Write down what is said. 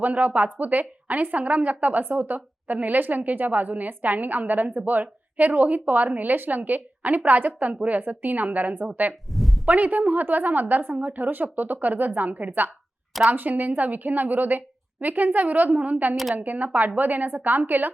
बबनराव पाचपुते आणि संग्राम जगताप असं होतं. तर निलेश लंकेच्या बाजूने स्टँडिंग आमदारांचं बळ हे रोहित पवार, निलेश लंके आणि प्राजक्त तनपुरे असं 3 आमदारांचं होत आहे. पण इथे महत्वाचा मतदारसंघ ठरू शकतो तो कर्जत जामखेडचा. राम शिंदेंचा विखेंना विरोध आहे. विखेंचा विरोध म्हणून त्यांनी लंकेंना पाठबळ देण्याचं काम केलं.